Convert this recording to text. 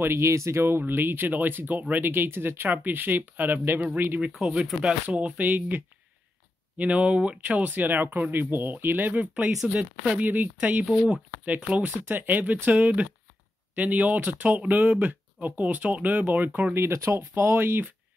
20 years ago, Leeds United got relegated to the Championship and have never really recovered from that sort of thing. You know, Chelsea are now currently, what, 11th place on the Premier League table? They're closer to Everton than they are to Tottenham. Of course, Tottenham are currently in the top 5.